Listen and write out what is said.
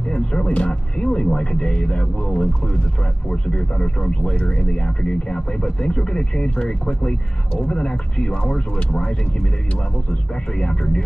And certainly not feeling like a day that will include the threat for severe thunderstorms later in the afternoon, Kathleen. But things are going to change very quickly over the next few hours with rising humidity levels, especially afternoon.